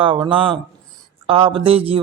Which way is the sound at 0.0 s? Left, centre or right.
Centre.